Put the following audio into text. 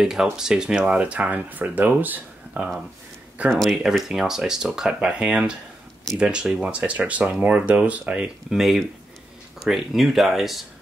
Big help, saves me a lot of time for those. Currently, everything else I still cut by hand. Eventually, once I start selling more of those, I may create new dies.